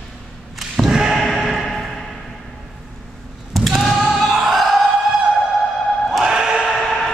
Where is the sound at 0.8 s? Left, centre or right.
Centre.